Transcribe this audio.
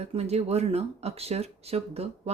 म्हणजे वर्ण, अक्षर, शब्द.